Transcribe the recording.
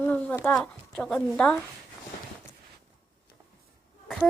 방금보다 조금 더.